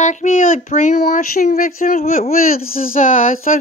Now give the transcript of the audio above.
Me like brainwashing victims? What this is?